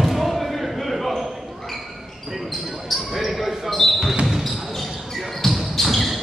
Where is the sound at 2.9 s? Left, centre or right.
Centre.